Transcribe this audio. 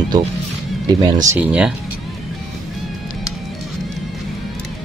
Untuk dimensinya.